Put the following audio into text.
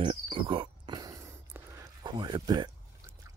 We've got quite a bit.